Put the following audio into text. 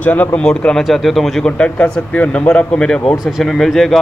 Channel promote कराना चाहते हो तो मुझे कॉन्टैक्ट कर सकते हो। नंबर आपको मेरे अबाउट सेक्शन में मिल जाएगा।